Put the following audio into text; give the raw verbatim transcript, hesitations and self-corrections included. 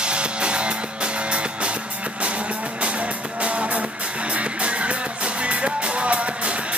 (no speech)